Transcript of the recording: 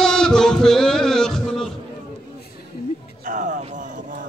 Tufiq.